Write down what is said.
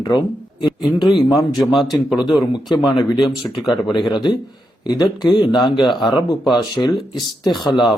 இன்று இமாம் ஜமாத்தின் பொழுது ஒரு முக்கியமான விடயம் சுட்டிக்காட்டப்படுகிறது. இதற்கு நாங்கள் அரபு பாஷையில் இஸ்திஹலாஃப்.